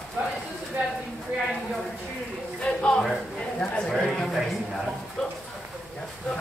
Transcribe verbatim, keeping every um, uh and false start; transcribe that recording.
But it's just about the creating the opportunities. Oh, Where, where are you facing, Adam?